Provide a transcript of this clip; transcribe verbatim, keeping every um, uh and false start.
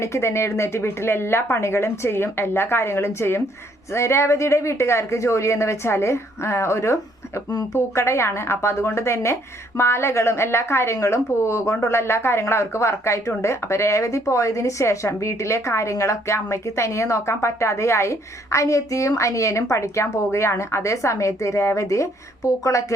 മണിക്ക് തന്നെ എഴുന്നേറ്റ് വീട്ടിലെ എല്ലാ പണികളും ചെയ്യും, എല്ലാ കാര്യങ്ങളും ചെയ്യും. രേവതിയുടെ വീട്ടുകാർക്ക് ജോലി എന്ന് വെച്ചാൽ ഒരു പൂക്കടയാണ്. അപ്പൊ അതുകൊണ്ട് തന്നെ മാലകളും എല്ലാ കാര്യങ്ങളും പൂ കൊണ്ടുള്ള എല്ലാ കാര്യങ്ങളും അവർക്ക് വർക്കായിട്ടുണ്ട്. അപ്പൊ രേവതി പോയതിന് ശേഷം വീട്ടിലെ കാര്യങ്ങളൊക്കെ അമ്മയ്ക്ക് തനിയെ നോക്കാൻ പറ്റാതെയായി. അനിയത്തിയും അനിയനും പഠിക്കാൻ പോവുകയാണ്. അതേ സമയത്ത് രേവതി പൂക്കളൊക്കെ